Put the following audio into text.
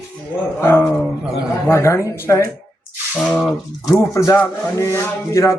વાઘાણી સાહેબ, ગૃહપ્રધાન અને ગુજરાત.